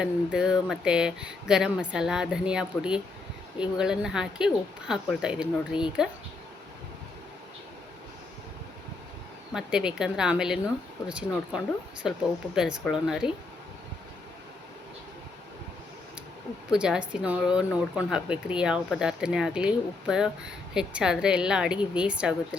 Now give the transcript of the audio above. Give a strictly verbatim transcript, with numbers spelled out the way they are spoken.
ಮತ್ತು ಗರಂ ಮಸಾಲ, ಧನಿಯಾ ಪುಡಿ ಇವುಗಳನ್ನು ಹಾಕಿ ಉಪ್ಪು ಹಾಕ್ಕೊಳ್ತಾ ಇದ್ದೀನಿ ನೋಡಿರಿ ಈಗ. ಮತ್ತೆ ಬೇಕಂದ್ರೆ ಆಮೇಲೇನು ರುಚಿ ನೋಡಿಕೊಂಡು ಸ್ವಲ್ಪ ಉಪ್ಪು ಬೆರೆಸ್ಕೊಳ್ಳೋಣ ರೀ. ಉಪ್ಪು ಜಾಸ್ತಿ ನೋ ನೋಡ್ಕೊಂಡು ಹಾಕ್ಬೇಕು ರೀ, ಯಾವ ಪದಾರ್ಥನೇ ಆಗಲಿ. ಉಪ್ಪು ಹೆಚ್ಚಾದರೆ ಎಲ್ಲ ಅಡುಗೆ ವೇಸ್ಟ್ ಆಗುತ್ತೆ.